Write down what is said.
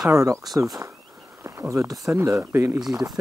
Paradox of a Defender being easy to